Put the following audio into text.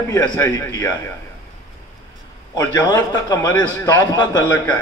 भी ऐसा ही किया है। और जहां तक हमारे स्टाफ का ताल्लुक है।